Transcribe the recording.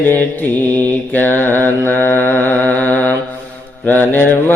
ঠিকানা। প্রাণের।